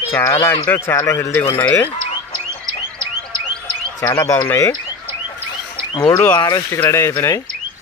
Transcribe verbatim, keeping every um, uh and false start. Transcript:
చాలా అంటే చాలా హెల్తీగా ఉన్నాయి, చాలా బాగున్నాయి. మూడు హార్వెస్ట్కి రెడీ అయిపోయినాయి.